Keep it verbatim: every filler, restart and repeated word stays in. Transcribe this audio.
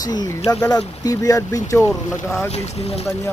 Si Lagalag T V Adventure, nag-aagis din yung kanya.